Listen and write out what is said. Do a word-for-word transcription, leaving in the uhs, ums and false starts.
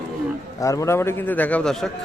আর মোটামুটি কিন্তু দেখাবো দর্শক।